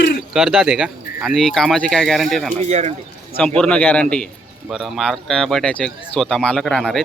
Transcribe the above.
करदात आहे का? आणि कामाची काय गॅरंटी राहणार? गॅरंटी. संपूर्ण गॅरंटी आहे. बरं, मार्का बट्याचे स्वतः मालक राहणार आहे.